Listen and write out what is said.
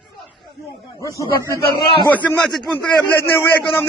Ви, сука, підарас! 18 пункт 3, блядь, не виконав.